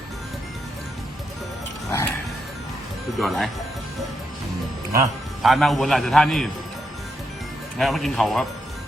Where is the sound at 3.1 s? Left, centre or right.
Centre.